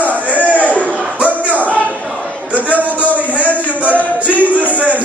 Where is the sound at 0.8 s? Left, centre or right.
Right.